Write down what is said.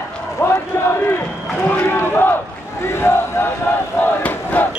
Hakkari, uyuma, iradene sahip çık.